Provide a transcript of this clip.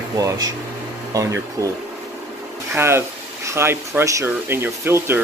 Wash on your pool. Have high pressure in your filter.